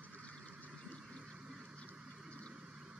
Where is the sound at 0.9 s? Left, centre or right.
Centre.